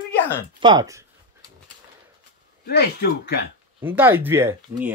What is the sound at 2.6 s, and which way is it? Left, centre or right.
Speech, left.